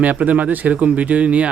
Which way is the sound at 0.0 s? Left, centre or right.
Right.